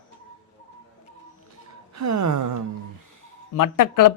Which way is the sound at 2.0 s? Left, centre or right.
Right.